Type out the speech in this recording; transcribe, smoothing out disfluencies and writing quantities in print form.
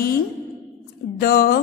The.